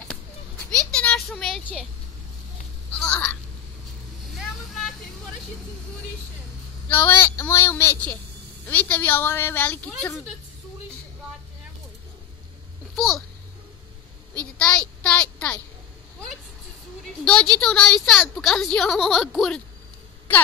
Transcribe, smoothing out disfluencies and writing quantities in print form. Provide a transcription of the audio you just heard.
Vidite naše umeće. Nemoj, brate, moraš i cenzurišem. Ovo je moje umeće. Vidite vi, ovo je veliki crn. Morat ću da cenzurišem, brate, nemoj. Full. Vidite, taj, taj, taj. Morat ću cenzurišem. Dođite u Novi Sad, pokazat ću vam ova kurka.